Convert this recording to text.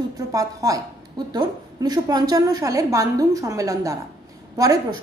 সূত্রপাত হয়? উত্তর 1955 সালের বান্দুং সম্মেলন দ্বারা। পরের প্রশ্ন।